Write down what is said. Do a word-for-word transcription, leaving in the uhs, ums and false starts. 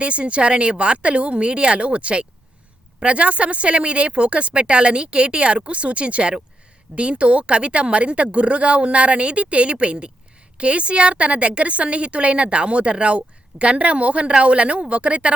ఆదేశించారనే వార్తలు మీడియాలో వచ్చాయి. ప్రజా సమస్యల మీదే ఫోకస్ పెట్టాలని కేటీఆర్కు సూచించారు. దీంతో కవిత మరింత గుర్రుగా ఉన్నారనేది తేలిపోయింది. కేసీఆర్ తన దగ్గరి సన్నిహితులైన దామోదర్రావు, గండ్ర మోహన్రావులను ఒకరి.